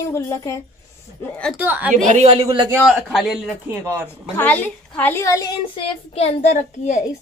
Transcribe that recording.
गुल्लक है। तो अभी ये भरी वाली गुल्लक है और खाली वाली रखी है और मतलब खाली वाली इन सेफ के अंदर रखी है। इस।